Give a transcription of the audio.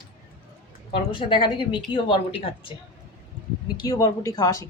খরগোশের দেখা দেখি মিকিও বরবটি খাচ্ছে, মিকিও বরবটি খাওয়া শিখে।